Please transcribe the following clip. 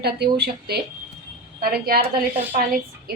मिनिटात येऊ शकते, कारण की अर्धा लिटर पाणीच.